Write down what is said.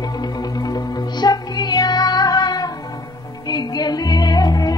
Shakiya igeliye.